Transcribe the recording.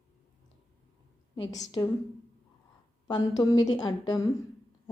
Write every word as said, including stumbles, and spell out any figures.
Next పంతొమ్మిది అడ్డం.